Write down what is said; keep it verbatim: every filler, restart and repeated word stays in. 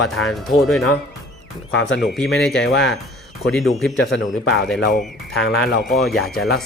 ประทานโทษด้วยเนาะ ความสนุกพี่ไม่แน่ใจว่าคนที่ดูคลิปจะสนุกหรือเปล่า แต่เราทางร้านเราก็อยากจะรัก